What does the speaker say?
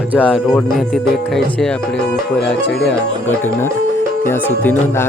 જો આ રોડ ત્યાંથી દેખાય છે, આપણે ઉપર આ ચડ્યા ગઢના ત્યાં સુધીનો. આ.